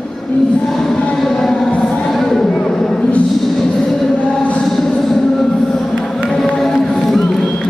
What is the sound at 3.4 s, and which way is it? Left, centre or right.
Music, centre.